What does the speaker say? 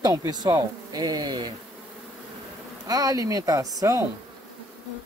Então, pessoal, a alimentação.